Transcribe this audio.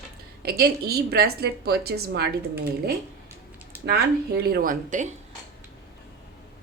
Again ಈ bracelet purchase ಮಾಡಿದ ಮೇಲೆ ನಾನು ಹೇಳಿರುವಂತೆ.